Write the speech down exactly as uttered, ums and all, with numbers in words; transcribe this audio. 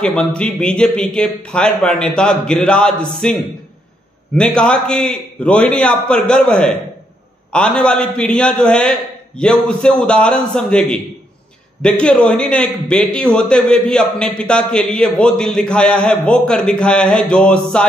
के मंत्री, बीजेपी के फायर ब्रांड नेता गिरिराज सिंह ने कहा कि रोहिणी आप पर गर्व है, आने वाली पीढ़ियां जो है ये उसे उदाहरण समझेगी। देखिए, रोहिणी ने एक बेटी होते हुए भी अपने पिता के लिए वो दिल दिखाया है, वो कर दिखाया है जो।